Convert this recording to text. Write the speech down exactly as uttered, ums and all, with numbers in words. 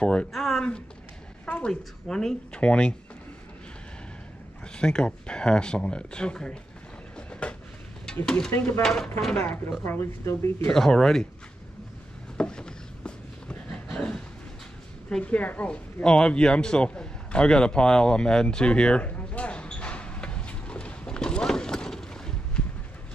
For it? Um, probably twenty. twenty. I think I'll pass on it. Okay. If you think about it, come back. It'll probably still be here. Alrighty. Take care. Oh, oh, I've, yeah, I'm still, I've got a pile I'm adding to here. I'm glad. Love it.